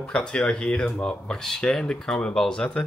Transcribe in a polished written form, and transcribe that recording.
Gaat reageren, maar waarschijnlijk gaan we hem wel zetten.